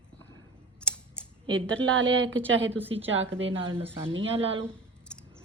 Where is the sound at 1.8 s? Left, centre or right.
Right.